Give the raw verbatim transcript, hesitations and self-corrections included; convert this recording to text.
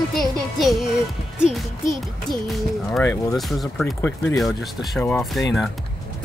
Do, do, do, do, do, do, do. All right, well, this was a pretty quick video just to show off Dana.